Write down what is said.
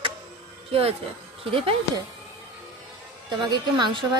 কি হয়েছে? খিদে পেয়েছে? তোমাকে একটু মাংস ভাত।